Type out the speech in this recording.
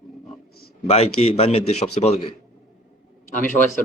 ভাই কি ভাইয়ের মধ্যে সবচেয়ে বড় কে? আমি সবাই ছোট।